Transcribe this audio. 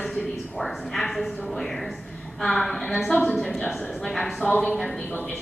To these courts and access to lawyers. And then substantive justice, like I'm solving their legal issues.